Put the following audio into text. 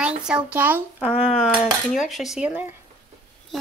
It's okay. Can you actually see in there?